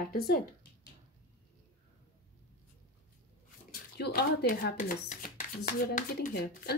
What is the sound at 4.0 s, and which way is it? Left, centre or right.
A woman's voice, left.